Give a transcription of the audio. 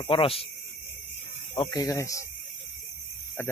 Poros. Oke guys. Ada.